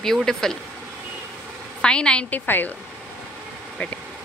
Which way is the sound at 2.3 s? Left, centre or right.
Left.